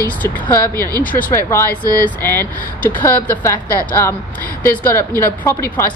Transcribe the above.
To curb, you know, interest rate rises and to curb the fact that there's got to, you know, property prices.